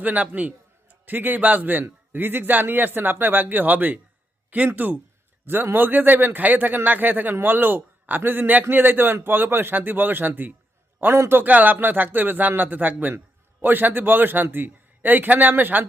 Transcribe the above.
আপনি ঠিকই বাঁচবেন, রিজিক যা নিয়ে আসছেন আপনার ভাগ্যে হবে। কিন্তু মরে যাইবেন, খাইয়ে থাকেন না খাইয়ে থাকেন, মরলেও আপনি যদি নেক নিয়ে যাইতে পারেন, পরে পরে শান্তি, বগে শান্তি, অনন্তকাল আপনার থাকতে হবে, জান্নাতে থাকবেন, ওই শান্তি বগে শান্তি। এইখানে আমি শান্তি।